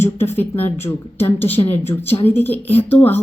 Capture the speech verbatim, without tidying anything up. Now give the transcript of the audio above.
যুগটা ফিতনার যুগ, টেম্পটেশনের যুগ, চারিদিকে এত।